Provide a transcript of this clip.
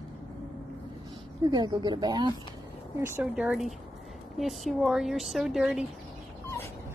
You're gonna go get a bath. You're so dirty. Yes, you are. You're so dirty.